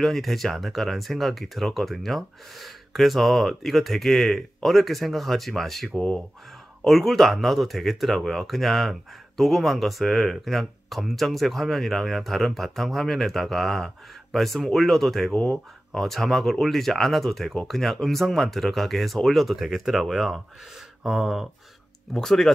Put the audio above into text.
훈련이 되지 않을까라는 생각이 들었거든요. 그래서 이거 되게 어렵게 생각하지 마시고 얼굴도 안 나와도 되겠더라고요. 그냥 녹음한 것을 그냥 검정색 화면이랑 그냥 다른 바탕 화면에다가 말씀을 올려도 되고 자막을 올리지 않아도 되고 그냥 음성만 들어가게 해서 올려도 되겠더라고요. 목소리가